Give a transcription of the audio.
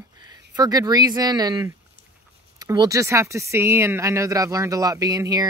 for good reason, and we'll just have to see. And I know that I've learned a lot being here.